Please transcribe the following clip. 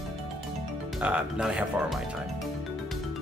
Not a half hour my time.